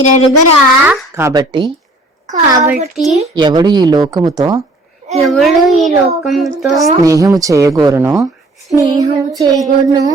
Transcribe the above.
మీరెరుగరా? కాబట్టి కాబట్టి ఎవడు ఈ లోకముతో ఎవడు ఈ లోకముతో స్నేహము చేయగోరునో స్నేహం చేయగోరునో.